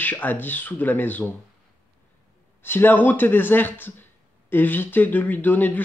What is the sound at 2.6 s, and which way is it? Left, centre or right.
Speech, left.